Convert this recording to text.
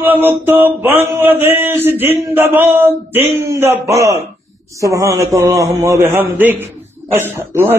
মুক্ত বাংলাদেশ জিন্দাবাদ, জিন্দাবাদ। সুবহানাকাল্লাহুম্মা ওয়া বিহামদিক, আশহাদু।